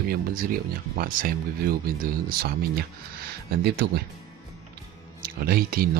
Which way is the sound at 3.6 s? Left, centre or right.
Right.